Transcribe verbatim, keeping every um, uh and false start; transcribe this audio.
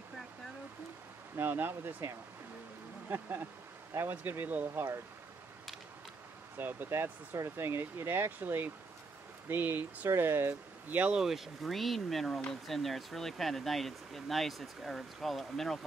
Crack that open? No, not with this hammer. That one's gonna be a little hard. So, but that's the sort of thing. It, it actually, the sort of yellowish green mineral that's in there, it's really kind of nice. It's it nice. It's or it's called a mineral called.